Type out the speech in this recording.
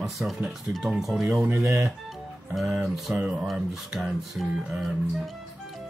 Myself next to Don Corleone there. So I'm just going to.